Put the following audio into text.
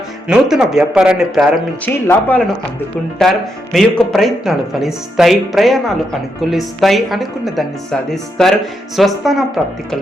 నూతన వ్యాపారాన్ని ప్రారంభించి లాభాలను అందుకుంటారు. మీ యొక్క ప్రయత్నాలు ఫలిస్తాయి. ప్రయాణాలు అనుకూలిస్తాయి. అనుకున్న దాన్ని సాధిస్తారు. స్వస్థాన ప్రాప్తి.